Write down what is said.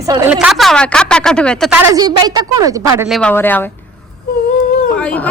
એટલે કાપા કાપા કઢવે તો તારા જેવી બાઈ તો કોણ હોય ભાડે લેવા વરે આવે?